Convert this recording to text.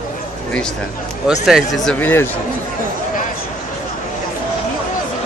Ništa, ostajte zabilježeni.